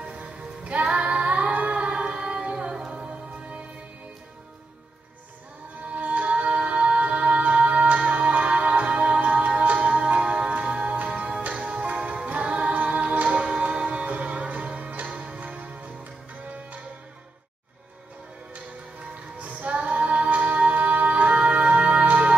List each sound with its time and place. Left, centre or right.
0.0 s music: right
5.9 s music: right
19.4 s music: right